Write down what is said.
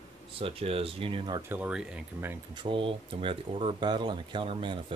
such as Union artillery and command control. Then we have the order of battle and a counter manifest.